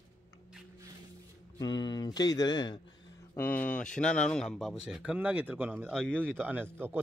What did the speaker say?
저희들 신화 나오는 거 한번 봐보세요. 겁나게 들고 나옵니다. 아, 여기도 안에 또 꽃.